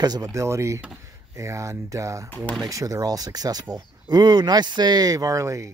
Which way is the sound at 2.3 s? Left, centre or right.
Centre.